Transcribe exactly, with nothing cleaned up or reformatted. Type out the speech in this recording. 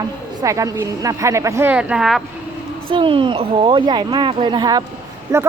สายการบินภายในประเทศนะครับ ซึ่งโอ้โหใหญ่มากเลยนะครับ แล้วก็